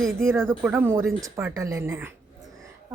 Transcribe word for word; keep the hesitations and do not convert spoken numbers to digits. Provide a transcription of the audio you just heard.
ಇದಿರೋದು ಕೂಡ ಮೂರು ಇಂಚ್ ಪಾಟಲ್ಲೇ.